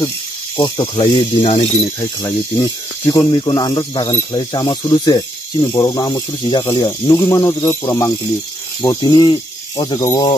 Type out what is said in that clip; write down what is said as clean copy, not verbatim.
Kosto khlaiwi dinani dine khai khlaiwi tini chikon mikon anros bagan khlaiwi chama suru se chini borok no amo suru se yakaliya nugwi mano o jaga pura mangpili bo tini o jaga o.